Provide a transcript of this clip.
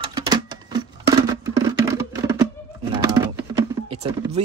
Now, it's a